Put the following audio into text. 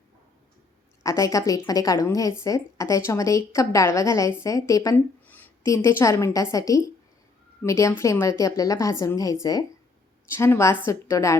आता एका प्लेटमध्ये काढून घ्यायचं आहे. आता याच्यामध्ये 1 कप डाळवं घालायचं आहे, ते पण 3 ते 4 मिनटासाठी मीडियम फ्लेमवरती आपल्याला भाजून घ्यायचं आहे. छान वास सुटतो डाळ.